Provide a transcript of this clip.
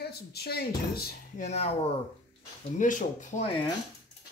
We had some changes in our initial plan.